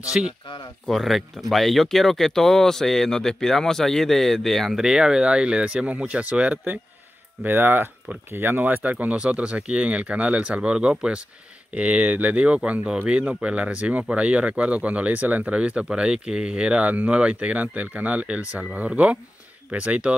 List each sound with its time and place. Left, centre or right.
0.2 s speech: centre
0.8 s speech: centre
4.7 s speech: centre